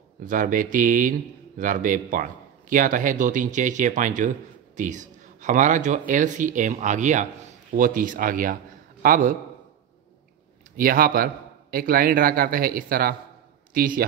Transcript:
ज़रबे 3 ज़रबे 5 क्या आता है? 2 3 6 6 5 30। हमारा जो LCM आ गया वो 30 आ गया। अब यहाँ पर एक लाइन ड्रा करते हैं इस तरह, 30।